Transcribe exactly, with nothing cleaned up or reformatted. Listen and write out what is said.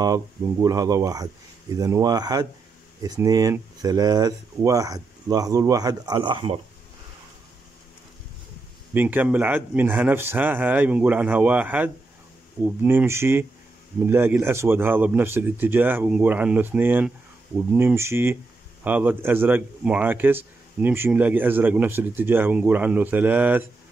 بنقول هذا واحد. إذا واحد اثنين ثلاث واحد. لاحظوا الواحد على الأحمر. بنكمل عد منها نفسها، هاي بنقول عنها واحد، وبنمشي بنلاقي الأسود هذا بنفس الاتجاه بنقول عنه اثنين، وبنمشي هذا أزرق معاكس، بنمشي بنلاقي أزرق بنفس الاتجاه بنقول عنه ثلاث.